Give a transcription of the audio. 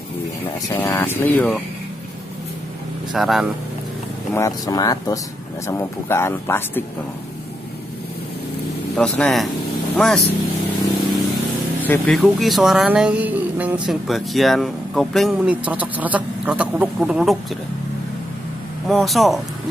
Kuwi nek sing asli yo kisaran 500 600 nek sama bukaan plastik ngono. Terus nih, Mas, CB ku ki suarane iki ning sing bagian kopling muni crocok-crocok, krotok klutuk klutuk klutuk jare. Mosok?